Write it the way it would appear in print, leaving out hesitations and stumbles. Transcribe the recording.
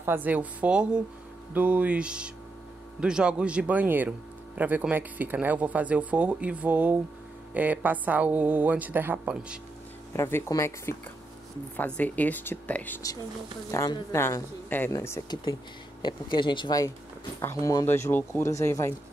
Fazer o forro dos jogos de banheiro, pra ver como é que fica, né? Eu vou fazer o forro e vou passar o antiderrapante, pra ver como é que fica. Vou fazer este teste, tá? Ah, é, não, esse aqui tem... É porque a gente vai arrumando as loucuras, aí vai.